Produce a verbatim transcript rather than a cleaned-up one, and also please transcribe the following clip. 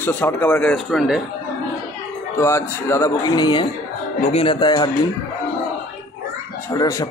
सौ साठ का बर्गर रेस्टोरेंट है। तो आज ज़्यादा बुकिंग नहीं है, बुकिंग रहता है हर दिन। साढ़े।